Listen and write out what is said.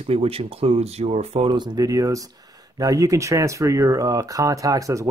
Which includes your photos and videos. Now you can transfer your contacts as